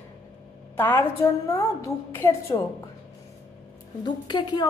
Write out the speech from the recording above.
তার জন্য দুঃখের চোখ। দুঃখে কি?